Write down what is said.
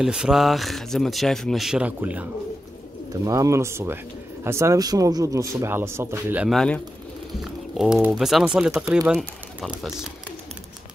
الفراخ زي ما انت شايف منشرها كلها، تمام، من الصبح. هسا أنا مش موجود من الصبح على السطح للأمانة، وبس أنا صار لي تقريبا طلع فز.